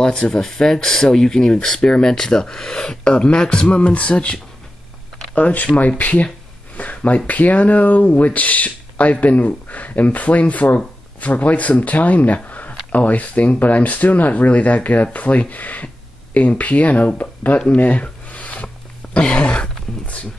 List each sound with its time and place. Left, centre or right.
0.0 s speech: left
5.5 s speech: left
12.4 s a sound: left
12.9 s speech: left
18.0 s a sound: left
19.1 s speech: left